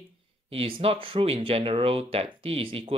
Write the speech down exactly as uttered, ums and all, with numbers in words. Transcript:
It is not true in general that t is equal